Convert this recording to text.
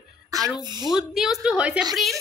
আৰু গুড নিউজটো হৈছে প্ৰিন্স।